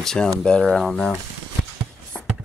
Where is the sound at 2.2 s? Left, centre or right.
Centre.